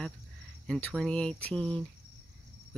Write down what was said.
In 2018.